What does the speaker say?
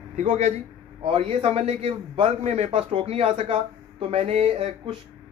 ठीक हो गया जी। और ये समझ लें कि बल्क में मेरे पास स्टॉक नहीं आ सका, तो मैंने कुछ।